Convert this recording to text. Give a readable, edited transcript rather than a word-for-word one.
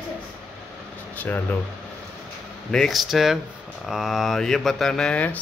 चलो नेक्स्ट है, ये बताना है।